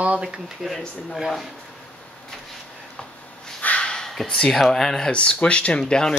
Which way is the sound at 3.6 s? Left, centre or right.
Left.